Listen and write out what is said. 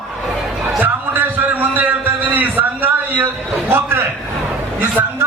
ಚಾಮುಂಡೇಶ್ವರಿ ಮುಂದೆ ಹೇಳ್ತಾ ಇದ್ದೀನಿ, ಈ ಸಂಘ, ಈ ಮುದ್ರೆ, ಈ ಸಂಘ.